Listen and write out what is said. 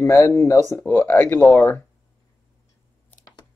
Madden, Nelson, well, Aguilar.